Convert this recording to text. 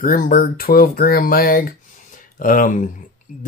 Grimburg 12 gram mag.